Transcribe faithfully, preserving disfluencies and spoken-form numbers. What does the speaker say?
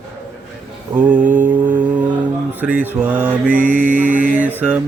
Om Shri Swami.